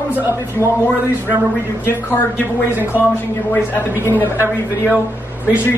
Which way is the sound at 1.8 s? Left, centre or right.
Left.